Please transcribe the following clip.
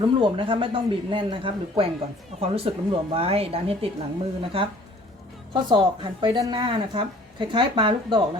หลวมๆนะครับ ไม่ต้องบีบแน่นนะครับ หรือแกว่งก่อนเอาความรู้สึกหลวมๆไว้ดันให้ติดหลังมือนะครับ ข้อศอกหันไปด้านหน้านะครับ คล้ายๆปลาลูกดอกนะ